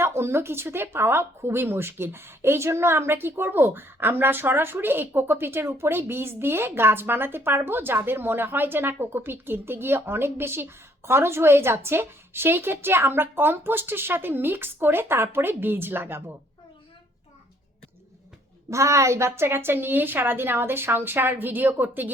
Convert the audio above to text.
অন্য কিছুতে পাওয়া খুবই মুশকিল। এই জন্য আমরা কি করব, আমরা সরাসরি এই কোকোপিটের উপরেই বীজ দিয়ে গাছ বানাতে পারবো। যাদের মনে হয় যে না কোকোপিট কিনতে গিয়ে অনেক বেশি খরচ হয়ে যাচ্ছে, সেই ক্ষেত্রে আমরা কম্পোস্টের সাথে মিক্স করে তারপরে বীজ লাগাবো। ভাই বাচ্চা কাচ্চা নিয়ে সারাদিন আমাদের সংসার ভিডিও করতে গিয়ে।